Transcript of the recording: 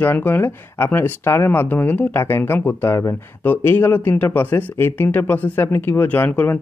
Join করে নিলে আপনার স্টারের মাধ্যমে কিন্তু টাকা ইনকাম করতে পারবেন। তো এই গেল তিনটা প্রসেস। এই তিনটা প্রসেসে আপনি কীভাবে জয়েন করবেন।